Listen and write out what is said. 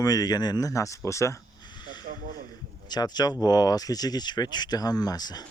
Bo'lmaydi ekan endi, nasib bo'lsa. Charchoq bor, kecha kech payt tushdi hammasi.